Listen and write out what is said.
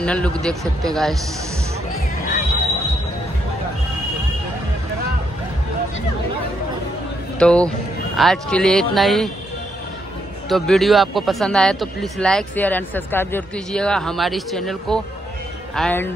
Final look देख सकते हैं गाइस। तो आज के लिए इतना ही। तो वीडियो आपको पसंद आया तो please like share and subscribe जरूर कीजिएगा हमारे इस चैनल को। एंड।